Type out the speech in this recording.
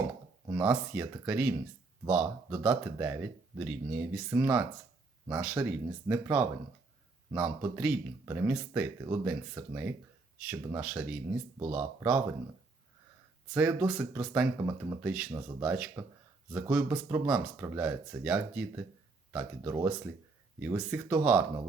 У нас є така рівність. 2 додати 9 дорівнює 18. Наша рівність неправильна. Нам потрібно перемістити один сірник, щоб наша рівність була правильною. Це є досить простенька математична задачка, з якою без проблем справляються як діти, так і дорослі. І усі, хто гарно